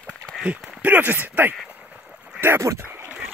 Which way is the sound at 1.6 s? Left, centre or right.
Right.